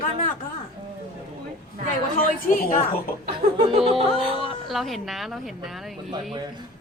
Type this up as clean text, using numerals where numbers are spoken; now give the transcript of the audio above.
ก็หนักอ่ะ ใหญ่กว่าทอยชี่อีกอ่ะ โอ้ เราเห็นนะเราเห็นนะอะไรอย่างนี้